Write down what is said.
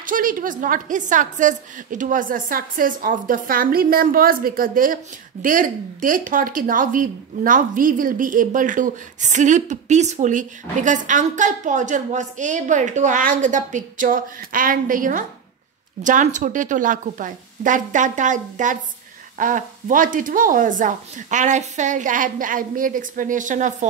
Actually, it was not his success, it was the success of the family members, because they thought ki now we will be able to sleep peacefully because Uncle Podger was able to hang the picture and, you know, Jaan chote to lakh upay. That's what it was. And I felt I made explanation of